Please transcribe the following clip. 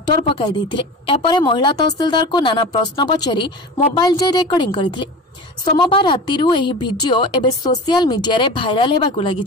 ପକାଇ ଦେଇଥିଲେ। ଏହାପରେ ମହିଳା ତହସିଲଦାରଙ୍କୁ ନାନା ପ୍ରଶ୍ନ ପଚାରି ମୋବାଇଲରେ ରେକର୍ଡିଂ କରିଥିଲେ। ସୋମବାର ରାତିରୁ ଏହି ଭିଡିଓ ଏବେ ସୋସିଆଲ ମିଡିଆରେ ଭାଇରାଲ ହେବାକୁ ଲାଗିଛି।